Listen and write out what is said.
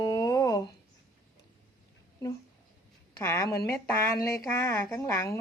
ขาเหมือนแม่ตาลเลยค่ะ ข้างหลัง